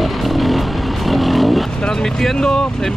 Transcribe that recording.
Transmitiendo en